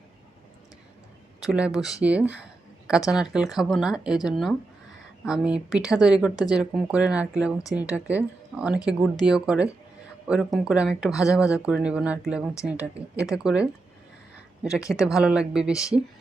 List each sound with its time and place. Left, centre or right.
1.4 s speech: centre
6.3 s speech: centre
6.6 s speech: centre
11.1 s speech: centre
11.5 s speech: centre